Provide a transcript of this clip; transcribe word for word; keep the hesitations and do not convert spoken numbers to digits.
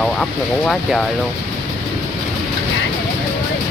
Ốc này cũng quá trời luôn.